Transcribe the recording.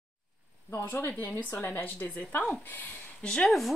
Bonjour et bienvenue sur la magie des étampes. Je vous